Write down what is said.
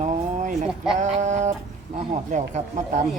น้อยนะครับ มาฮอดแล้วครับ มาตาม